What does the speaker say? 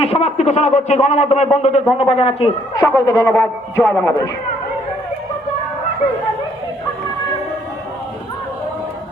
সমাপ্তি ঘোষণা করছি। গণমাধ্যমের বন্ধুদের ধন্যবাদ জানাচ্ছি। সকলকে ধন্যবাদ। জয় বাংলাদেশ।